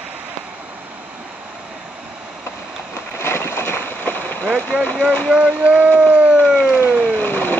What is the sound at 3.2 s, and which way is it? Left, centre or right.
Boat, left.